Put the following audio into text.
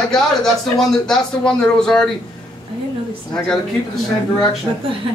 I got it. That's the one that was already. I didn't know this. And I got to keep it the same direction.